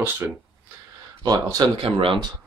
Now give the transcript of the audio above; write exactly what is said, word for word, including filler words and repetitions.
Rostering. Right, I'll turn the camera around.